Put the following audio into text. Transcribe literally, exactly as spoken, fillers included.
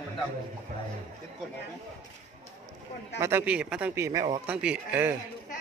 มาตั้งปีมาตั้งปีไม่ออกตั้งปีเออ